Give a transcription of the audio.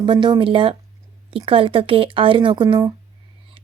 നിർബന്ധവുമില്ല. ഇക്കാലത്തൊക്കെ ആര് നോക്കുന്നു?